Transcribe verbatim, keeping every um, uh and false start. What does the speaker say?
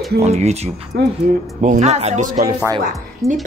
on YouTube. Bohu na I disqualify wo.